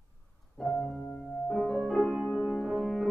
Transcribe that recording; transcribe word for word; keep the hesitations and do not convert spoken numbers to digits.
(no speech)